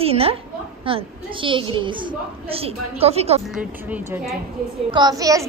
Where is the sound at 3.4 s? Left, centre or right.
Centre.